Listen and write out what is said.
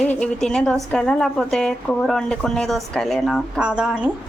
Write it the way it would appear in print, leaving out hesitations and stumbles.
ఇవి తినే దోసకాయలా లేకపోతే కూర వండుకునే దోసకాయలేనా కాదా అని.